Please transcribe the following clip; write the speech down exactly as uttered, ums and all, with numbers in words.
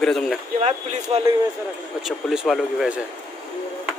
तुमने? ये भाई पुलिस वाले की वजह से रख रहा है। अच्छा, पुलिस वालों की वजह से।